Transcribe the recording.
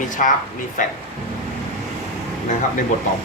มี sharp มีแฟลต นะครับในบทต่อ